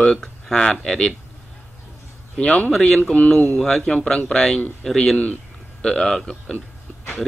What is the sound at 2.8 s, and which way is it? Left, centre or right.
Speech, centre.